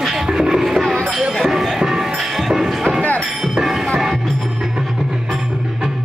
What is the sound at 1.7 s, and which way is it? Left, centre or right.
Music, centre.